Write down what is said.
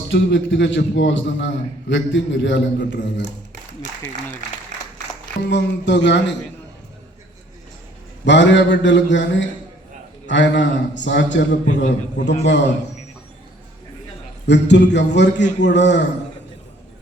First వ్యక్తిగా చెప్పుకోవాల్సిన వ్యక్తి మిర్యాల వెంకట్రావు గారు. కుటుంబంతో కానీ భార్యాబిడ్డలకు కానీ ఆయన సహచరుల కుటుంబ వ్యక్తులకు ఎవ్వరికీ కూడా.